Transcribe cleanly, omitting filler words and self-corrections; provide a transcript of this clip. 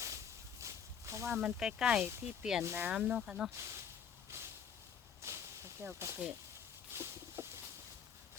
เพราะว่ามันใกล้ๆที่เปลี่ยนน้ำเนาะค่ะเนาะ แก้วกาแฟ